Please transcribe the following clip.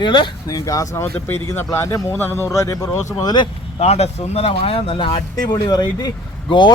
നിങ്ങൾക്ക് ആശ്രമത്തിൽ ഇപ്പോൾ ഇരിക്കുന്ന പ്ലാന്റ് 300 രൂപ ടൈപ്പ് റോസ് മുതൽ താണ്ടെ സുന്ദരമായ നല്ല അടിപൊളി വെറൈറ്റി.